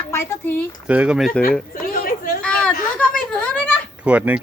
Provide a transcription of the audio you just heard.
ไปสักที ซื้อก็ไม่ซื้อ ซื้อก็ไม่ซื้อ ซื้อก็ไม่ซื้อด้วยนะ ขวดหนึ่ง